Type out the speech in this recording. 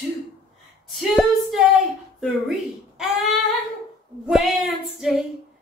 2, Tuesday, 3, and Wednesday.